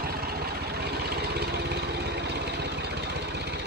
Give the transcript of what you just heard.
(no speech)